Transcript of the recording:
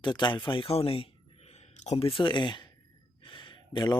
จะจ่ายไฟเข้าใน คอมเพรสเซอร์แอร์ เดี๋ยวเรา